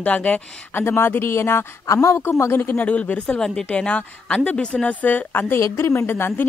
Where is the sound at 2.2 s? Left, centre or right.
Left.